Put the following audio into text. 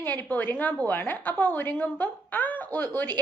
ഞാനിപ്പോൾ ഒരുങ്ങാൻ പോവാണ്. അപ്പോൾ ഒരുങ്ങുമ്പം ആ ഒരു